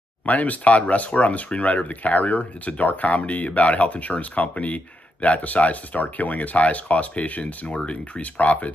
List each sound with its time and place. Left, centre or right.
0.2 s speech: left